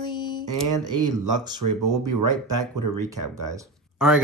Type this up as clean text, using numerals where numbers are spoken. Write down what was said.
And a Luxray. But we'll be right back with a recap, guys. All right,